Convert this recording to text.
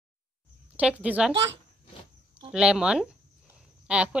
Take this one. Lemon. Aya, kula.